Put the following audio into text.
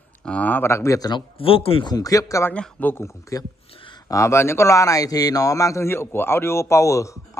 Đó, và đặc biệt là nó vô cùng khủng khiếp các bác nhé, vô cùng khủng khiếp. Và những con loa này thì nó mang thương hiệu của Audio Power.